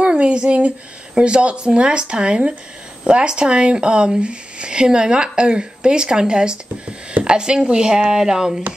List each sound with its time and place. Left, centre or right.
0.0 s speech: right